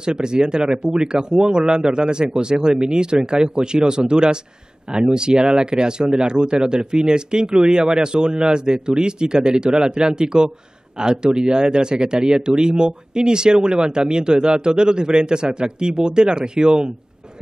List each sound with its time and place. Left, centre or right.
0.0 s speech: right